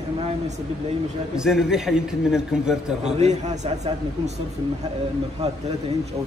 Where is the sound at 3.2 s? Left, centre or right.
Right.